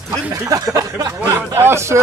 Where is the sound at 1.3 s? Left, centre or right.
Right.